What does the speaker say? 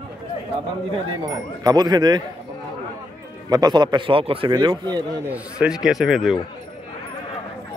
Acabamos de vender, meu velho. Acabou de vender. Mas pode falar pessoal quanto você vendeu? 6.500 vendeu. 6.500 você vendeu.